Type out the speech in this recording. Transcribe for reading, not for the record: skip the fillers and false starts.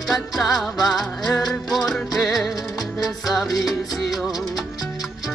Captaba el porqué de esa visión.